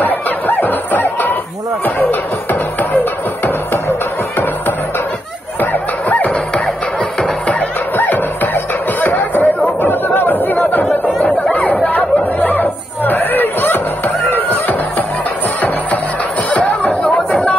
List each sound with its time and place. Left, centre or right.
0.0 s snicker: left
2.0 s music: left
5.6 s music: left
7.9 s music: left
9.8 s chatter: left
11.6 s chatter: left
12.4 s chatter: left
16.5 s chatter: left